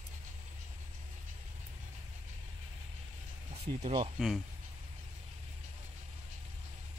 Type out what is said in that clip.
A si tiraw.